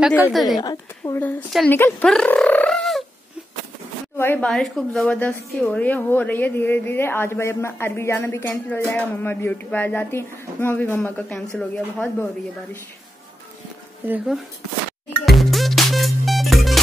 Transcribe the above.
शक्ल तो देख, थोड़ा चल निकल। तो भाई बारिश खूब जबरदस्ती हो रही है धीरे धीरे। आज भाई अपना अरबी जाना भी कैंसिल हो जाएगा, मम्मा ब्यूटी पार्लर जाती है, वहाँ भी मम्मा का कैंसिल हो गया। बहुत हो रही है बारिश, देखो।